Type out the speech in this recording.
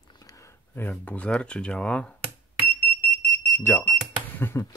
Jak buzer, czy działa? Działa.